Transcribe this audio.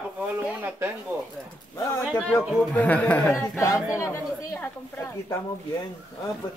Porque solo una tengo. No te preocupes, aquí estamos bien. Ah, pues.